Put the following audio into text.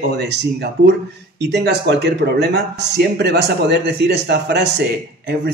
o de Singapur y tengas cualquier problema, siempre vas a poder decir esta frase: